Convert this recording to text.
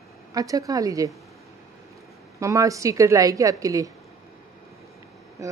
अच्छा खा लीजिए, मम्मा स्टिकर लाएगी आपके लिए।